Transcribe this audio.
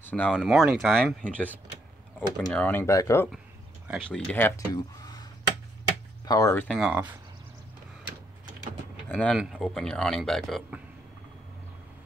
So now in the morning time, you just open your awning back up. Actually, you have to power everything off and then open your awning back up.